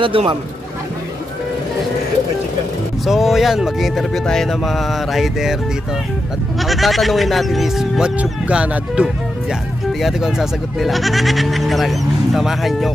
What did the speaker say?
Do, ma'am? So yan, mag-interview tayo ng mga rider dito. At ang tatanungin natin is, what you gonna do? Yan, tingnan natin kung ang sasagot nila. Tara, samahan nyo.